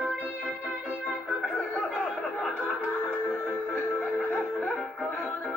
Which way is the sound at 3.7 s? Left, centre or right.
Left.